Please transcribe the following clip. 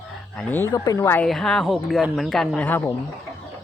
อันนี้ก็เป็นวัย5-6 เดือนเหมือนกันนะครับผม